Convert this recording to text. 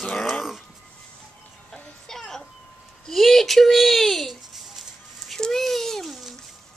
Yeah, tree. Trim.